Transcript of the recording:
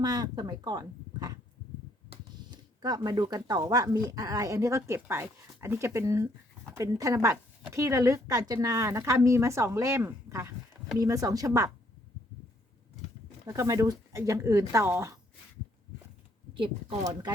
มากสมัยก่อนค่ะ ก็มาดูกันต่อว่ามีอะไร อันนี้ก็เก็บไป อันนี้จะเป็นธนบัตรที่ระลึกกาญจนานะคะ มีมาสองเล่มค่ะ มีมาสองฉบับ แล้วก็มาดูอย่างอื่นต่อ เก็บก่อน